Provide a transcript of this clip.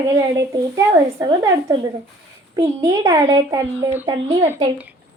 മകനാണ് തീറ്റ ഉത്സവം നടത്തുന്നത്. പിന്നീടാണ് തണ്ണിമത്തൻ.